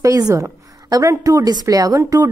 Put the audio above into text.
Space வரும். அப்புறம் 2 display ஆகும். 2.